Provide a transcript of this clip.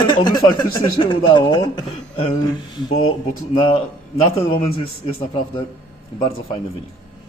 Oby faktycznie się udało, bo tu na ten moment jest naprawdę bardzo fajny wynik.